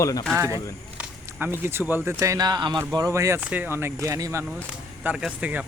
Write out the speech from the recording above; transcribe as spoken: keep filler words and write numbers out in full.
বলেন, আপনি কি বলবেন? আমি কিছু বলতে চাই না, আমার বড় ভাই আছে, অনেক জ্ঞানী মানুষ, তার কাছ থেকে।